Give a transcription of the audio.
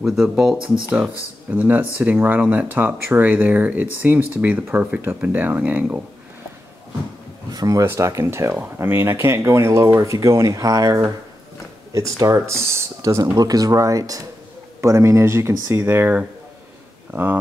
With the bolts and stuff and the nuts sitting right on that top tray there, it seems to be the perfect up and down angle from best I can tell. I mean, I can't go any lower. If you go any higher, it doesn't look as right. But I mean, as you can see there,